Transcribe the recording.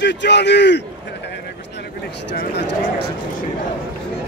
Ciccioni! Nego šta nego Nikšićana, da ćemo Nikšić.